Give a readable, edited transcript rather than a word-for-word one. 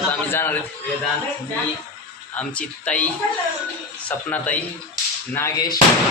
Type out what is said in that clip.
आम्ही जाणार आहेत, वेदांत, मी, आमची ताई सपनाताई, नागेश.